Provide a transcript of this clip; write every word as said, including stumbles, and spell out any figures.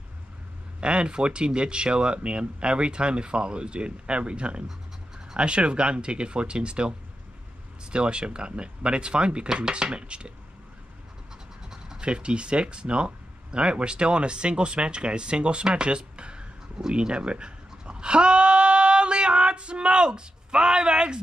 And fourteen did show up, man. Every time it follows, dude. Every time. I should have gotten ticket fourteen still. Still, I should have gotten it. But it's fine because we smashed it. fifty-six, no. All right, we're still on a single smash, guys. Single smash. Just, we never. Holy hot smokes! five X.